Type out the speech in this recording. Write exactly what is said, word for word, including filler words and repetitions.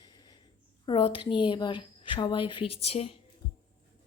রথ নিয়ে এবার সবাই ফিরছে।